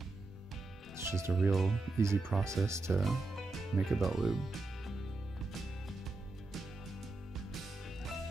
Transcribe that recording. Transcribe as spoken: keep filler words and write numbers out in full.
It's just a real easy process to make a belt lube.